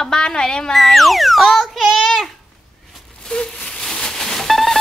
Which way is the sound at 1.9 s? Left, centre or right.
Centre.